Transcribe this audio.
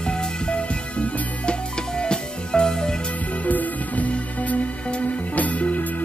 (no speech)